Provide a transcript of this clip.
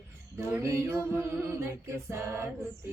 ದೋಣಿಯು ಮುಂದಕ್ಕೆ ಸಾಗುತ್ತಿದೆ.